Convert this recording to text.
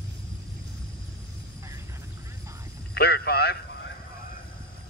Clear at 5.